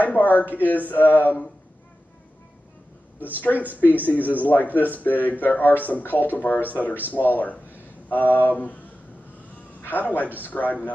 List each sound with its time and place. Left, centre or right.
0.0 s speech: left
4.0 s speech: left
9.8 s a man's voice: left